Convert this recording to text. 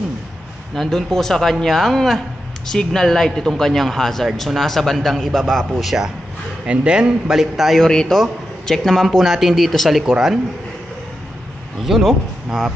Nandun po sa kanyang signal light itong kanyang hazard. So nasa bandang ibaba po siya. And then, balik tayo rito. Check naman po natin dito sa likuran. Ayun oh.